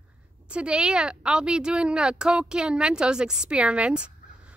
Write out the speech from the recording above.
Today I'll be doing a Coke and Mentos experiment.